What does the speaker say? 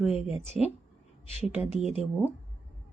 রয়ে গেছে সেটা দিয়ে দেব।